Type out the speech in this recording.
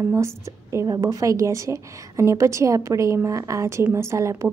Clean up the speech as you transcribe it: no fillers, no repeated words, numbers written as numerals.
મસ્ત એવા બફાઈ ગયા છે. અને પછી આપણે એમાં આ જે મસાલા.